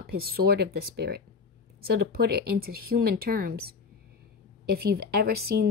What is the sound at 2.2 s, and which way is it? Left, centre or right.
Speech, right.